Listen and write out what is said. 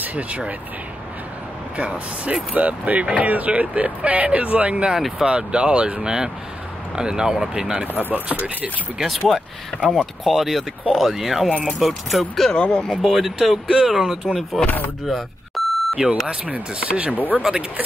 Hitch right there. Look how sick that baby is right there. Man, it's like $95, man. I did not want to pay 95 bucks for a hitch, but guess what? I want the quality of the quality, and I want my boat to tow good. I want my boy to tow good on a 24-hour drive. Yo, last minute decision, but we're about to get this